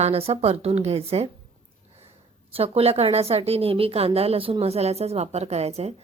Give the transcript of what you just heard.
छान असं परतून घ्यायचं आहे. चकोल्या करण्यासाठी नेहमी कांदा लसूण मसाल्याचाच वापर करायचा आहे.